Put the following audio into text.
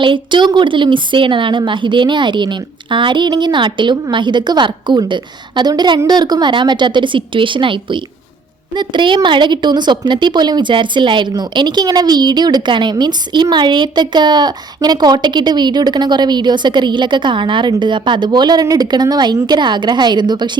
ഏറ്റവും കൂടുതൽ മിസ് ചെയ്യണതാണ് മഹിതേനെ ആര്യനെയും. ആര്യയാണെങ്കിൽ നാട്ടിലും മഹിതക്ക് വർക്കും ഉണ്ട്. അതുകൊണ്ട് രണ്ടുപേർക്കും വരാൻ പറ്റാത്തൊരു സിറ്റുവേഷൻ ആയിപ്പോയി. ഇന്ന് ഇത്രയും മഴ കിട്ടുമെന്ന് സ്വപ്നത്തിൽ പോലും വിചാരിച്ചില്ലായിരുന്നു. എനിക്കിങ്ങനെ വീഡിയോ എടുക്കാനേ, മീൻസ് ഈ മഴയത്തൊക്കെ ഇങ്ങനെ കോട്ടയ്ക്കിട്ട് വീഡിയോ എടുക്കണ കുറേ വീഡിയോസൊക്കെ റീലൊക്കെ കാണാറുണ്ട്. അപ്പോൾ അതുപോലെ ഒരെണ്ണം എടുക്കണമെന്ന് ഭയങ്കര ആഗ്രഹമായിരുന്നു. പക്ഷേ